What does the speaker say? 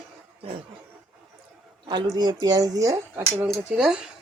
আলু দিয়ে, পেঁয়াজ দিয়ে, কাঁচা লঙ্কা চিড়ে।